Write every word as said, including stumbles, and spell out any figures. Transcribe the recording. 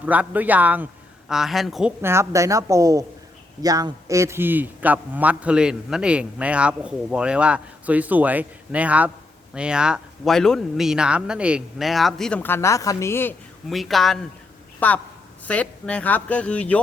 รัดด้วยยาง Hankook นะครับ Dynapo ยาง AT กับ Mud Terrain นั่นเองนะครับ โอ้โห บอกเลยว่าสวยๆ นะครับนี่ฮะวัยรุ่นหนีน้ำนั่นเองนะครับ ที่สำคัญนะ คันนี้มีการปรับเซตนะครับ ก็คือยก